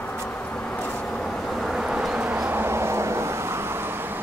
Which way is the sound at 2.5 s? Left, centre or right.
Right.